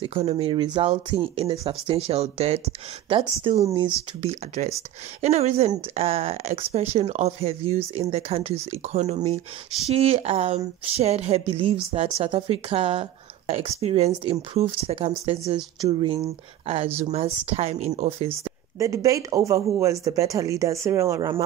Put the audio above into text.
Economy, resulting in a substantial debt that still needs to be addressed. In a recent expression of her views in the country's economy, she shared her beliefs that South Africa experienced improved circumstances during Zuma's time in office. The debate over who was the better leader, Cyril Ramaphosa.